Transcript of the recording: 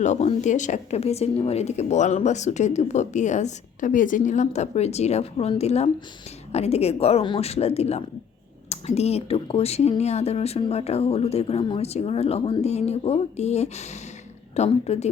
লবণ দিয়ে শাকটা ভেজে নেব। আর এদিকে বোয়াল মাছ উঠে দেবো, পেঁয়াজটা ভেজে নিলাম, তারপরে জিরা ফোড়ন দিলাম, আর এদিকে গরম মশলা দিলাম। দিয়ে একটু কষিয়ে নিয়ে আদা রসুন বাটা, হলুদের গুঁড়া, মরিচের গুঁড়া, লবণ দিয়ে নেব। দিয়ে টমেটো দিব।